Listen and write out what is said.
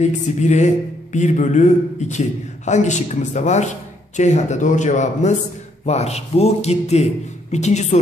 Eksi 1'e 1 bölü 2. Hangi şıkkımızda var? Ceyhan'da doğru cevabımız var. Bu gitti. İkinci soru.